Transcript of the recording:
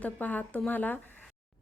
तर पहा, तुम्हाला.